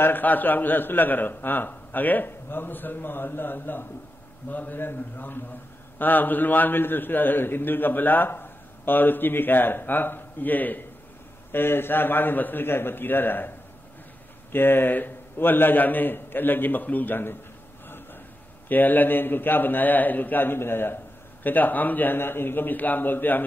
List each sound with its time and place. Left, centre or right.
0.0 s a man's voice: left
11.5 s a man's voice: left
14.5 s a man's voice: left
18.7 s a man's voice: left